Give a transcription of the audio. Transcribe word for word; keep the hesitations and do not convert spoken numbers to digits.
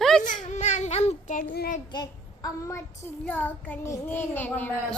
Maanaam. Ama ci loo ko ni.